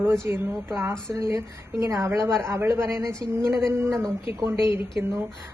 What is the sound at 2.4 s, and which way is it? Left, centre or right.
A woman's voice, right.